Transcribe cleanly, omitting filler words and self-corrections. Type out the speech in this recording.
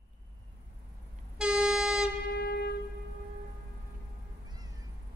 (no speech)